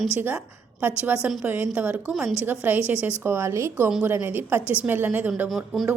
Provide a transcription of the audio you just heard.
మంచిగా పచ్చివాసన పోయేంత వరకు మంచిగా ఫ్రై చేసేసుకోవాలి. గోంగూర అనేది పచ్చి స్మెల్ అనేది.